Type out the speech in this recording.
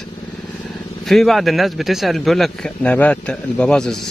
في بعض الناس بتسأل بيقولك نبات البابازس.